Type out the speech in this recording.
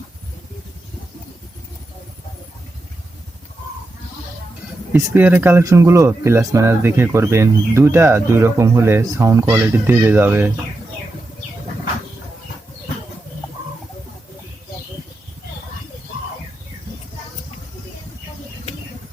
স্পিকারের কালেকশনগুলো plus minus দেখে করবেন, দুইটা দুই রকম হলে সাউন্ড কোয়ালিটি দেবে যাবে।